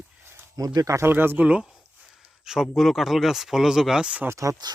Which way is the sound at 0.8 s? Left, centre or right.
Right.